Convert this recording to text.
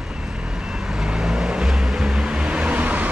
(no speech)